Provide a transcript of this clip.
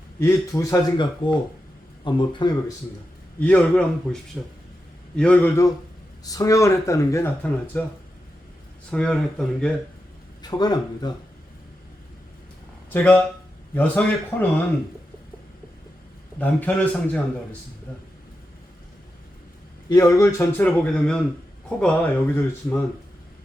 이 두 사진 갖고 한번 평해 보겠습니다. 이 얼굴 한번 보십시오. 이 얼굴도 성형을 했다는 게 나타나죠. 성형을 했다는 게 표가 납니다. 제가 여성의 코는 남편을 상징한다고 그랬습니다. 이 얼굴 전체를 보게 되면 코가 여기도 그렇지만